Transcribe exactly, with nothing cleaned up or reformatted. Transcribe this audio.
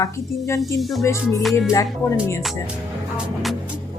বাকি তিনজন কিন্তু বেশ মিলিয়ে ব্ল্যাক করে নিয়েছে।